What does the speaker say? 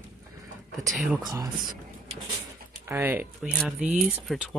The tablecloths. Alright, we have these for